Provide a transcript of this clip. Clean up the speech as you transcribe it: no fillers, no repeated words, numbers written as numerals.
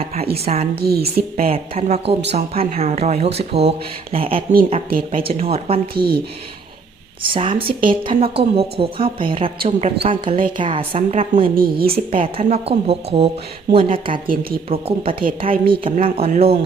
ภาคอีสาน 28 ธันวาคม 2566 และแอดมินอัปเดตไปจนฮอดวันที่ 31 ธันวาคม 66 เฮาไปรับชมรับฟังกันเลยค่ะ สำหรับมื้อนี้ 28 ธันวาคม 66 มวลอากาศเย็นที่ปกคลุมประเทศไทยมีกำลังอ่อนลง